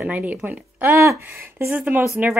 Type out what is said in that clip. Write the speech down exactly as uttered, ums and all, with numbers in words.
ninety-eight point. Uh, this is the most nerve.